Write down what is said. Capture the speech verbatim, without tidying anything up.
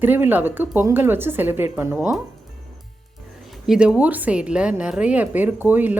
திருவிழாவுக்கு பொங்கல் வச்சு செலிப்ரேட் பண்ணுவோம். இதை ஊர் சைடில் நிறைய பேர் கோயிலில்.